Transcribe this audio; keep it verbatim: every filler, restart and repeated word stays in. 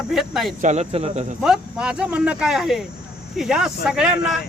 भेट नाहीत. चालत चालत असं. मग माझं म्हणणं काय आहे की ह्या सगळ्यांना.